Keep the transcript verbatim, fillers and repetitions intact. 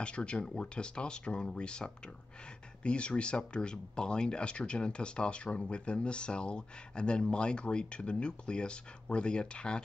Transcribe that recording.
Estrogen or testosterone receptor. These receptors bind estrogen and testosterone within the cell and then migrate to the nucleus where they attach.